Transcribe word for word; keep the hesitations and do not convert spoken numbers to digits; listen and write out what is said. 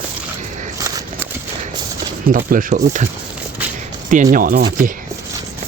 Đọc là số thật tiền nhỏ nó chị.